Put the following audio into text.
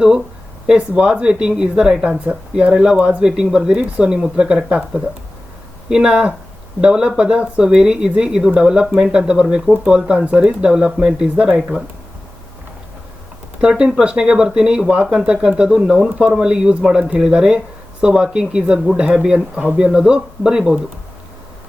Yes, was waiting is the right answer. ಯಾರೆಲ್ಲ was waiting ಬರ್ದಿರಿ, so ನಿಮ್ಮ ಉತ್ತರ correct ಆಗ್ತದೆ. ಇನ್ನು ಡೆವಲಪ್ ಅದ. So very easy, ಇದು ಡೆವಲಪ್ಮೆಂಟ್ ಅಂತ ಬರಬೇಕು. 12th answer is development is the right one. 13 ಪ್ರಶ್ನೆಗೆ ಬರ್ತೀನಿ. ವಾಕ್ ಅಂತಕ್ಕಂಥದ್ದು ನೌನ್ ಫಾರ್ಮಲ್ಲಿ ಯೂಸ್ ಮಾಡಂತ ಹೇಳಿದ್ದಾರೆ. So walking is a good hobby ಅನ್ನೋದು ಬರಿಬೋದು.